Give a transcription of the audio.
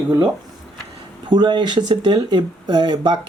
এগুলো ফুরায় এসেছে তেল, বাকি।